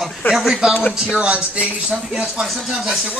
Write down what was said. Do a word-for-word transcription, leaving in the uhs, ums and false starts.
Every volunteer on stage, some, you know, it's funny, sometimes I say,